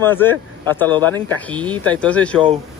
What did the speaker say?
Hasta lo dan en cajita y todo ese show.